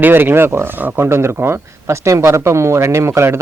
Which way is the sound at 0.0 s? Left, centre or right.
Right.